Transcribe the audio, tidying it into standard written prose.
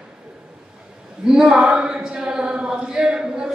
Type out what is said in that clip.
இன்னும் ஆளுங்கட்சியாளர் மாதிரியே.